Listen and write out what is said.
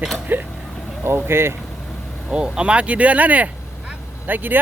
โอเค โอ้ เอามากี่เดือนแล้วเนี่ย ได้กี่เดือน